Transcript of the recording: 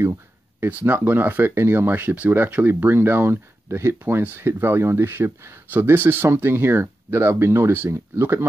It's not going to affect any of my ships. It would actually bring down the hit points, hit value on this ship. So this is something here that I've been noticing. Look at my